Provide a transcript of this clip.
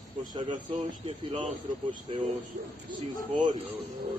Ως αγαθός και φιλάνθρωπος Θεός, συγχώρησον.